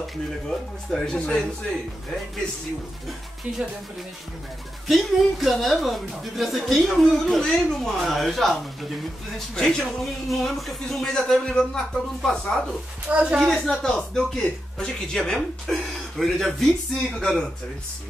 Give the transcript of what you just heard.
Nele agora, mais tarde. Não sei, não sei. É imbecil. Quem já deu um presente de merda? Quem nunca, né, mano? Deveria ser quem nunca. Eu não lembro, mano. Ah, eu já, mano. Já dei muito presente de merda. Gente, eu não lembro que eu fiz um mês atrás, eu lembrando do Natal do ano passado. Eu já. E nesse Natal, você deu o quê? Hoje é que dia mesmo? Hoje é dia 25, garoto. É 25.